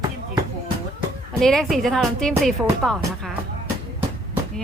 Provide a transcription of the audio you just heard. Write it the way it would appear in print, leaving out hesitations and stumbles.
จิ้มซีฟู้ด อันนี้เลข4จะทำน้ำจิ้มซีฟู้ดต่อนะคะ